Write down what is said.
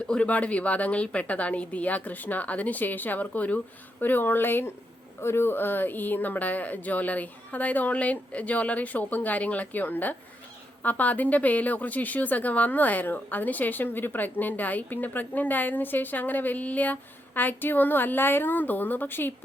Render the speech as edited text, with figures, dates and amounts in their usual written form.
ഒരുപാട് വിവാദങ്ങളിൽ പെട്ടതാണ് ഈ ദിയ കൃഷ്ണ. അതിനുശേഷം അവർക്കൊരു ഓൺലൈൻ ഒരു ഈ നമ്മുടെ ജ്വല്ലറി, അതായത് ഓൺലൈൻ ജ്വല്ലറി ഷോപ്പും കാര്യങ്ങളൊക്കെ ഉണ്ട്. അപ്പോൾ അതിന്റെ പേരിൽ കുറച്ച് ഇഷ്യൂസൊക്കെ വന്നതായിരുന്നു. അതിനുശേഷം ഇവർ പ്രഗ്നന്റ് ആയി. പിന്നെ പ്രഗ്നന്റ് ആയതിനു ശേഷം അങ്ങനെ വലിയ ആക്റ്റീവ് ഒന്നും അല്ലായിരുന്നു എന്ന് തോന്നുന്നു. പക്ഷേ ഇപ്പോൾ